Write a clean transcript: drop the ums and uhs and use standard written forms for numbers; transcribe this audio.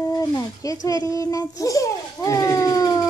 नाच्यो छोरी नाच्यो।